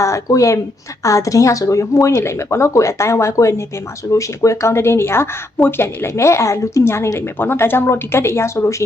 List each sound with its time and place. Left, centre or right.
0.0 s speech: left